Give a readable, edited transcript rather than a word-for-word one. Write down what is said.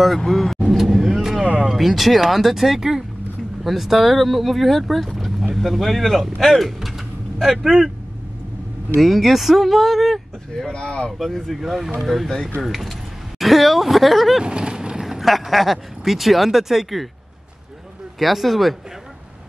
Pinche Undertaker. ¿Dónde está? A ver, move your head, bro. Ahí está el güey, míralo. ¡Ey! ¡Ey, pi! Ningue su madre. Undertaker. Hell, Baron. Pinche Undertaker. ¿Qué haces, güey?